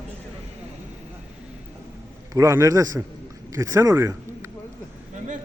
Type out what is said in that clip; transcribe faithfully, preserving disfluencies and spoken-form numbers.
Burak neredesin? Geçsen oraya.